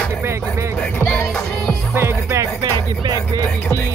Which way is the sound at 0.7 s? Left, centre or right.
Left.